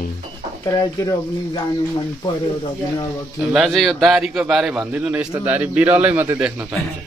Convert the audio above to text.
तराईतिर पनि जानु मन पर्यो र पनि अब के। बाजे, यो दारीको बारे भनिदिनु न, यस्तो दारी बिरलै मात्रै देख्न पाइन्छ।